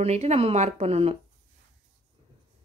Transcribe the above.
நம்ம மார்க் பண்ணணும்.